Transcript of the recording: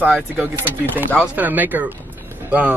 To go get some few things. I was gonna make a